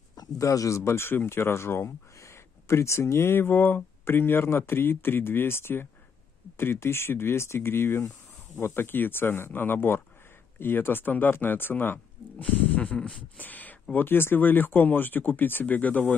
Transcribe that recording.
Даже с большим тиражом. При цене его примерно 3 3200, 3200 гривен. Вот такие цены на набор. И это стандартная цена. Вот если вы легко можете купить себе годовой